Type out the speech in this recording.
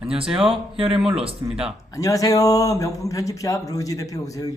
안녕하세요. 헤어앤몰 러스트입니다. 안녕하세요. 명품 편집샵 루지 대표 우세혁.